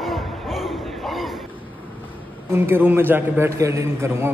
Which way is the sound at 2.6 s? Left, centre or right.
Centre.